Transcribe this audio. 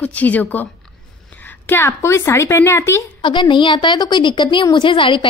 कुछ चीज़ों को। क्या आपको भी साड़ी पहनने आती है? अगर नहीं आता है तो कोई दिक्कत नहीं है, मुझे साड़ी।